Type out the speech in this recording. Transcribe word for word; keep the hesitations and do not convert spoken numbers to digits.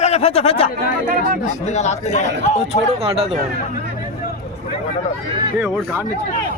ও ছোট কাঁটা তো। এ ওর গান।